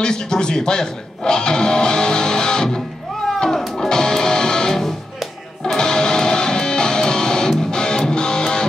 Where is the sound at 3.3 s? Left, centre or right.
Centre.